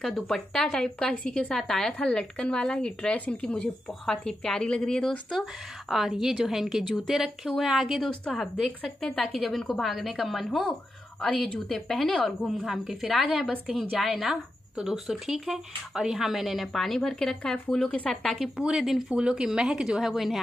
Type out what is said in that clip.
का दुपट्टा टाइप का इसी के साथ आया था, लटकन वाला। ये ड्रेस इनकी मुझे बहुत ही प्यारी लग रही है दोस्तों। और ये जो है इनके जूते रखे हुए हैं आगे दोस्तों, आप देख सकते हैं, ताकि जब इनको भागने का मन हो और ये जूते पहने और घूम घाम के फिर आ जाएं, बस कहीं जाए ना तो दोस्तों ठीक है। और यहाँ मैंने इन्हें पानी भर के रखा है फूलों के साथ, ताकि पूरे दिन फूलों की महक जो है वो इन्हें।